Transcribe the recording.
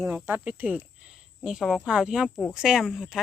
ตัดไปถืก นี่ค่ะ บักพร้าวที่เฮาปลูกแซม